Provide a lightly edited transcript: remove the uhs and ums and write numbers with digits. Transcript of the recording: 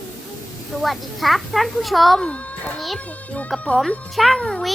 สวัสดีครับท่านผู้ชม วันนี้อยู่กับผมช่างวิ